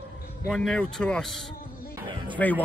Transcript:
1-0 to us. 3-1.